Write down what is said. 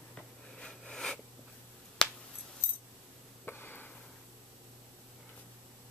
(no speech)